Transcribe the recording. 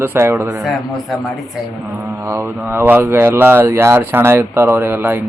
ಸಾಯ್ ಹೊಡೆದ್ರಿ. ಮೋಸ ಮಾಡಿ ಸಾಯಿ ಹೊಡೆದ್ರು. ಹೌದು, ಅವಾಗ ಎಲ್ಲ ಯಾರು ಶಾಣ ಇರ್ತಾರ ಅವರಿಗೆಲ್ಲ ಹಿಂಗೆ.